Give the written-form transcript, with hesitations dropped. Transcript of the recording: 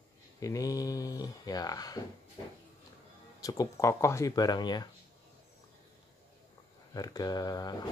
Ini ya cukup kokoh sih barangnya. Harga